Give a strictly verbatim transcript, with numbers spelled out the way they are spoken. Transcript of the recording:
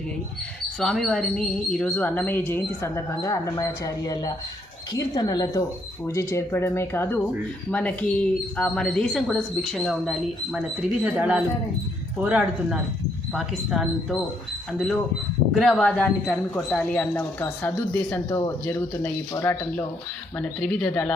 జరిగాయి. స్వామివారిని ఈరోజు అన్నమయ్య జయంతి సందర్భంగా అన్నమయాచార్యుల కీర్తనలతో పూజ చేర్పడమే కాదు, మనకి ఆ మన దేశం కూడా సుభిక్షంగా ఉండాలి. మన త్రివిధ దళాలు పోరాడుతున్నారు పాకిస్తాన్తో, అందులో ఉగ్రవాదాన్ని తరిమి కొట్టాలి అన్న ఒక సదుద్దేశంతో జరుగుతున్న ఈ పోరాటంలో మన త్రివిధ దళాలు.